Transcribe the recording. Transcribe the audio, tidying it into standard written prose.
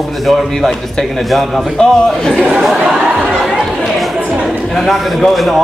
Open the door, me like just taking a dump, and I was like, oh! And I'm not gonna go in the